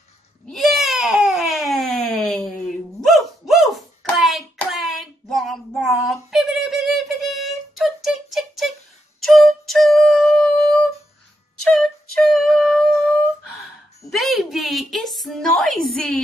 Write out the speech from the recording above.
Yay! Woof, woof! Clang, clang, womp, womp, beep, beep, beep, beep, choo, tick, tick, tick, choo, choo, choo, choo. Baby, it's noisy.